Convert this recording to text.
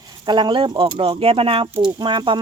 กำลังเริ่มออกดอกยายประนางปลูกมาประ